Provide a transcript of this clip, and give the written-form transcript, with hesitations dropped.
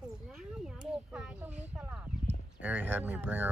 Ari had me bring her.